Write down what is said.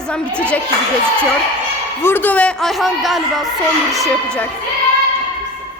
Birazdan bitecek gibi gözüküyor. Vurdu ve Ayhan galiba son vuruşu yapacak.